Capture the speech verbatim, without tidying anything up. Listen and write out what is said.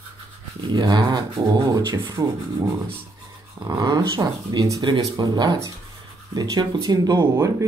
Ia, oh, ce frumos! Așa, dinții trebuie spălați de cel puțin două ori pe